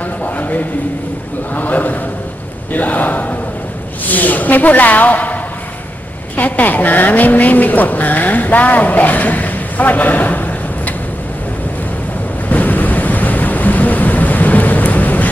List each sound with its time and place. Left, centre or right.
0.2 s a sound: left
1.5 s a woman's voice: left
12.4 s waves: left